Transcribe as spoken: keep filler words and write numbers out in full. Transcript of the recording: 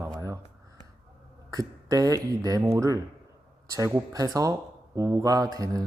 나와요. 그때 이 네모를 제곱해서 오가 되는.